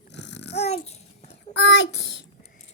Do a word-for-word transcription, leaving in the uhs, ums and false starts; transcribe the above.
Aç. Aç.